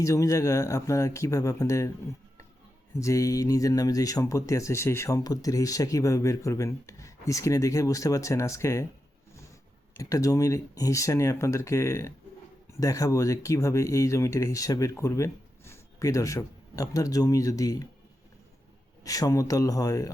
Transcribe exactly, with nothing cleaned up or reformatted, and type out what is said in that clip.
জমি জায়গা আপনারা কিভাবে আপনাদের যেই নিজের নামে যেই সম্পত্তি আছে সেই সম্পত্তির হিস্সা কীভাবে বের করবেন, স্ক্রিনে দেখে বুঝতে পারছেন। আজকে একটা জমির হিস্সা নিয়ে আপনাদেরকে দেখাবো যে কিভাবে এই জমিটির হিস্সা বের করবেন। প্রিয় দর্শক, আপনার জমি যদি সমতল হয়।